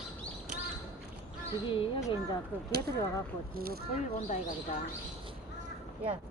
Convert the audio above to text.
저기 여기 이제 그 개들이 와갖고 저거 볼일 본다 이가 그자. 야.